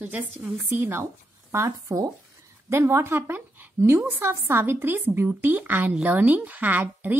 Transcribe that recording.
So just we'll see now part 4. Then what happened? News of Savitri's beauty and learning had